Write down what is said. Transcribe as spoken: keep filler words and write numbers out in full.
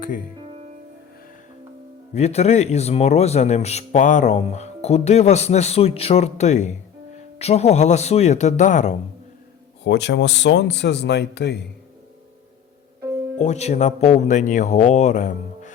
Вітри із морозяним шпаром, куди вас несуть чорти? Чого галасуєте даром? Хочемо сонце знайти. Очі наповнені горем.